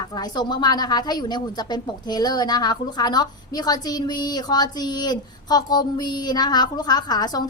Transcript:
ากหลายทรงมากๆนะคะ ถ้าอยู่ในหุ่นจะเป็นปกเทเลอร์นะคะ คุณลูกค้าเนาะมีคอจีนวีคอจีน คอกลมวีนะคะ คุณลูกค้าขาทรง